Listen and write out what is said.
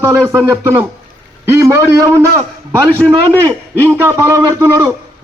అని చెప్తున్నాం. ఈ మోడీ ఏమున్నా బలిసినోన్ని ఇంకా బలం పెడుతున్నాడు.